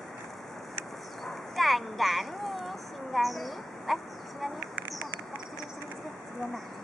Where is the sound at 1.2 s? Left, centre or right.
Centre.